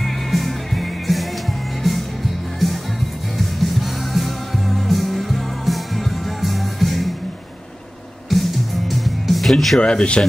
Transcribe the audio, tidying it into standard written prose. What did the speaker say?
Kinshow Abbey St.